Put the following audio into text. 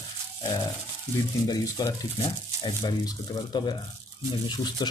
2-3 bar use করা ঠিক না, একবার ইউজ করতে পারো। তবে সুস্থ।